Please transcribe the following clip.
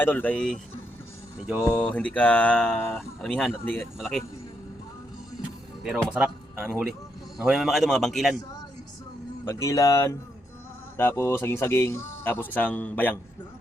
Idol, kay medyo hindi ka karamihan at hindi malaki. Pero masarap ang aming huli. Ang huli namin mga idol, mga bangkilan. Bangkilan, tapos saging-saging, tapos isang bayang.